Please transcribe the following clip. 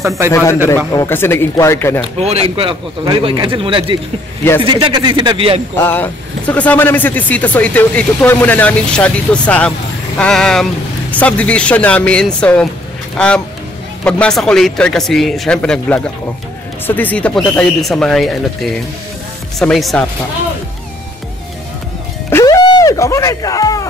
500 ang bahay. Oh, kasi nag-inquire ka na. Oo, na-inquire ako. Sabi ko, cancel muna, Jig. Yes. Si Jig kasi sinabihan ko. So kasama namin si Tisita. So itutour muna namin siya dito sa subdivision namin. So magmasa ko later kasi syempre nag-vlog ako. So Tisita, punta tayo dun sa may ano te, sa may sapa. Ay, kumakain ka!